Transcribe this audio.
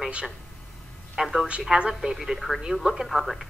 And though she hasn't debuted her new look in public,